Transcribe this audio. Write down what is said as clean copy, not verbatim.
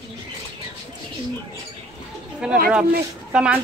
فين الرب؟ طبعا.